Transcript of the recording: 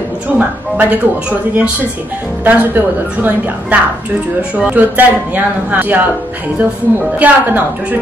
无助嘛。我爸就跟我说这件事情，当时对我的触动也比较大，就觉得说，就再怎么样的话是要陪着父母的。第二个呢，我就是。